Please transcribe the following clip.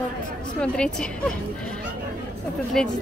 Вот, смотрите. Это для детей.